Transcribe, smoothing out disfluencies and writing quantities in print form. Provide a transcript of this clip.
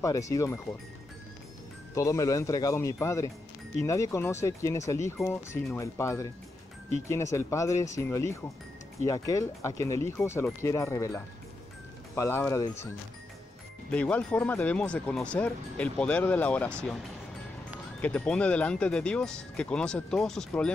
Parecido mejor. Todo me lo ha entregado mi Padre, y nadie conoce quién es el Hijo sino el Padre, y quién es el Padre sino el Hijo, y aquel a quien el Hijo se lo quiera revelar. Palabra del Señor. De igual forma debemos de conocer el poder de la oración, que te pone delante de Dios, que conoce todos tus problemas.